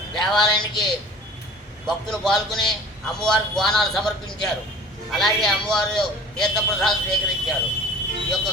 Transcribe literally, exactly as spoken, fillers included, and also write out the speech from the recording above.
దేవాలయానికి భక్తులు పాల్గొని అమ్మవారికి బోనాలు సమర్పించారు. అలాగే అమ్మవారు తీర్థప్రసాదం స్వీకరించారు. ఈ యొక్క.